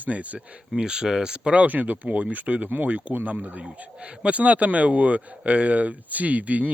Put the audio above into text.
Різниці між справжньою допомогою, між тою допомогою, яку нам надають. Меценатами в цій війні.